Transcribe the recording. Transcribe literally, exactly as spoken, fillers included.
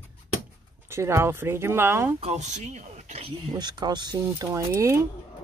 Tirar o freio de mão. Calcinha aqui. Os calcinhos estão aí.